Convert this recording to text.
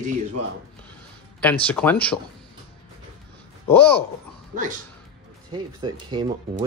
As well. And sequential. Oh! Nice. The tape that came with.